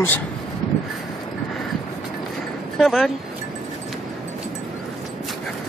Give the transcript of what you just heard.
Hi, buddy.